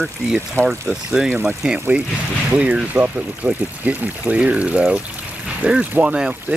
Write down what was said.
It's hard to see them. I can't wait if it clears up. It looks like it's getting clearer though. There's one out there.